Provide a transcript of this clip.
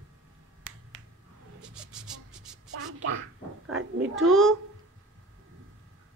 Mitthu.